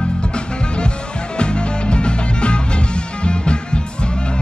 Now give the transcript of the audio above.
(no speech)